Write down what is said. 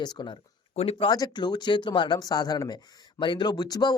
చేసుకున్నారు. కొన్ని ప్రాజెక్టులు చేతులు మారడం సాధారణమే. మరి ఇందులో బుచ్చిబాబు.